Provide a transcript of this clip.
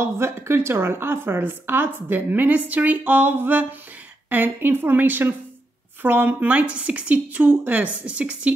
Cultural Affairs at the Ministry of and Information from 1962.